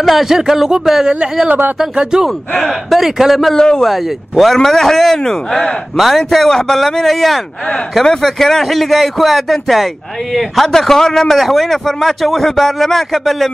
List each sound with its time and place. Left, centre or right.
0.0 s a man's voice: centre
2.5 s a man's voice: centre
3.5 s a man's voice: centre
3.8 s a man's voice: centre
10.7 s a man's voice: centre